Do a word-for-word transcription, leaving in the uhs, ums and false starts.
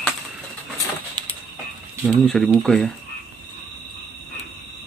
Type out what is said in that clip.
Ini bisa dibuka ya.